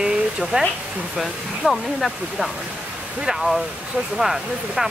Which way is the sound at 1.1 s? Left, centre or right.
Centre.